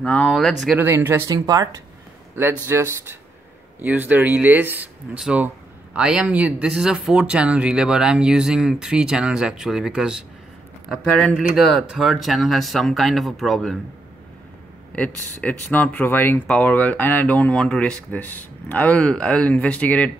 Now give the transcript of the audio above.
Now let's get to the interesting part. Let's just use the relays. So this is a 4-channel relay, but I'm using 3 channels actually, because apparently the third channel has some kind of a problem. It's not providing power well, and I don't want to risk this. I will investigate it.